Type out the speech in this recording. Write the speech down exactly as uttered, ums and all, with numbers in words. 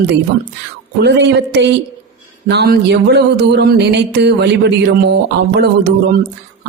தெய்வம். குலதெய்வத்தை நாம் எவ்வளவு தூரம் நினைத்து வழிபடுகிறோமோ அவ்வளவு தூரம்.